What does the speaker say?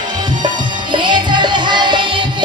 ये जल है।